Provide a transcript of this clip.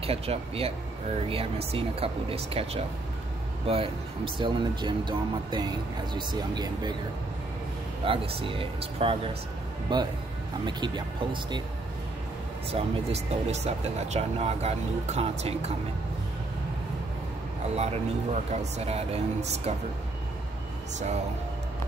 Catch up yet, or you haven't seen a couple of this catch up, but I'm still in the gym doing my thing. As you see, I'm getting bigger. I can see it, it's progress, but I'm gonna keep y'all posted. So I'm gonna just throw this up to let y'all know I got new content coming. A lot of new workouts that I done discovered. So.